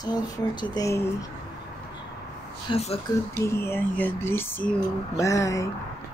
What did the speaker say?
All for today. Have a good day and God bless you. Bye.